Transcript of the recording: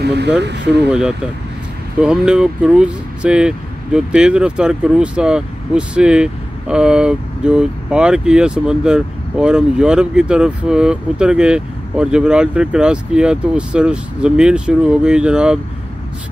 समंदर शुरू हो जाता है। तो हमने वो क्रूज़ से, जो तेज़ रफ्तार क्रूज़ था, उससे जो पार किया समंदर और हम यूरोप की तरफ उतर गए और जिब्राल्टर क्रॉस किया तो उस तरफ ज़मीन शुरू हो गई जनाब।